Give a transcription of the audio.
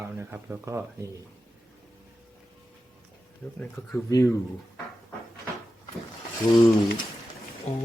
นะครับ แล้วก็นี่ นั่นก็คือวิว โอ้